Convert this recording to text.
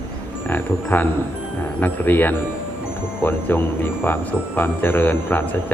ทุกท่านนักเรียนทุกคนจงมีความสุขความเจริญปราศ